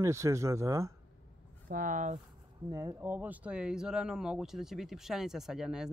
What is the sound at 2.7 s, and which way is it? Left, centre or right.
Speech, centre.